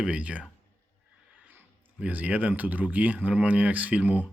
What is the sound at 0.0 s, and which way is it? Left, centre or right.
Speech, centre.